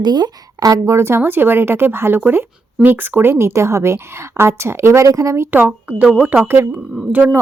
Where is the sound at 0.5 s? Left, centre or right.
Right.